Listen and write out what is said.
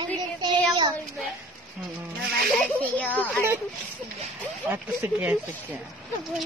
At sige, sige.